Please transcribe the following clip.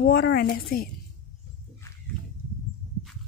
Water and that's it.